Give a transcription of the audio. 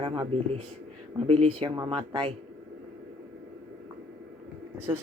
Mabilis. Mabilis siyang mamatay. So,